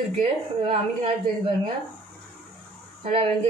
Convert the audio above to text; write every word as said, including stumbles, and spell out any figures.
இருக்குது. அமைக்கினாலும் தெரிஞ்சு பாருங்கள், நல்லா வெந்து.